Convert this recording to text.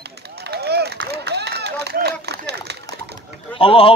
Allah.